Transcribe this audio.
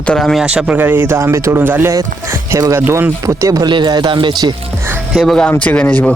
तर आम्ही अशा प्रकारे इथं आंबे तोडून झाले आहेत. हे बघा, दोन पोते भरलेले आहेत आंब्याचे. हे बघा आमचे गणेश भाऊ.